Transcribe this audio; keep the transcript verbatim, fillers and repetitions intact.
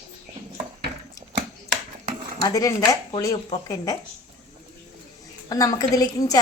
മധുരമുണ്ട്, പുളി ഉപ്പൊക്കെ ഉണ്ട്. അപ്പം നമുക്കിതിലേക്ക്.